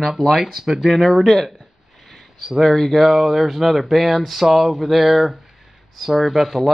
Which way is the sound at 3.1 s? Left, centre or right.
Centre.